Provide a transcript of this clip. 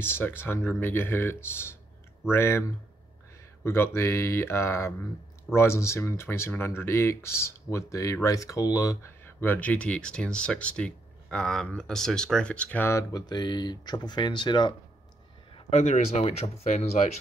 600 megahertz RAM. We've got the Ryzen 7 2700X with the Wraith cooler. We've got a GTX 1060 ASUS graphics card with the triple fan setup. Only reason I went triple fan is I actually